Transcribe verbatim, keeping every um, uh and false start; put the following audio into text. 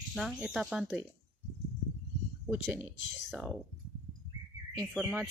Da? Etapa întâi. Ucenici sau informați.